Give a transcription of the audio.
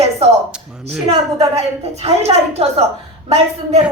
해서 신하구들한테 잘 가리켜서 말씀대로.